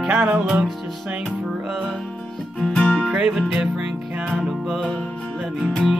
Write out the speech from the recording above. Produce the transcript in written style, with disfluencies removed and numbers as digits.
Kind of looks just ain't for us. We crave a different kind of buzz. Let me be.